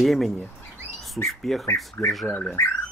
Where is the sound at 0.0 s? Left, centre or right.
Centre.